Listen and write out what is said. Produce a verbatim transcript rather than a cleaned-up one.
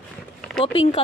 वो पिंक।